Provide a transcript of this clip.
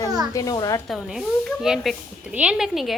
ಮುಂದೆನೇ ಓಡಾಡ್ತಾವನೆ. ಏನು ಬೇಕು ಗೊತ್ತಿಲ್ಲ. ಏನು ಬೇಕು ನಿಂಗೆ?